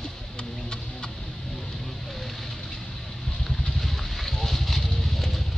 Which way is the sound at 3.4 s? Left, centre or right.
Centre.